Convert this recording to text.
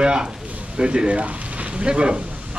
啊，这一个啊，好。